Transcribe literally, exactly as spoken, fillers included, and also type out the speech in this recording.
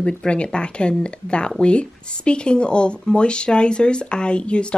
Would bring it back in that way. Speaking of moisturisers, I used